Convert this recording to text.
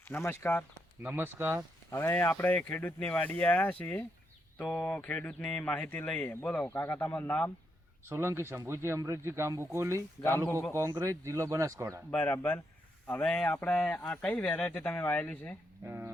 નમસ્કાર. નમસ્કાર. હવે આપણે ખેડૂતની વાડીએ આવ્યા છીએ, તો ખેડૂતની માહિતી લઈએ. બોલો કાકા, તમારું નામ? સોલંકી શંભુજી અમૃતજી, ગામ બુકોલી, ગામ તાલુકો કાંકરેજ, જિલ્લો બનાસકાંઠા. બરાબર. હવે આપણે આ કઈ વેરાયટી તમે વાયેલી છે?